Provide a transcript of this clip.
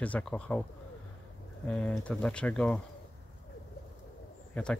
Zakochał, to dlaczego ja tak